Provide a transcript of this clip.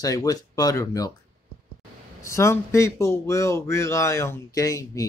Say with buttermilk. Some people will rely on Gamee.